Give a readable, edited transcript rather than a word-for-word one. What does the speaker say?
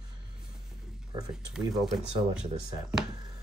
Perfect. We've opened so much of this set.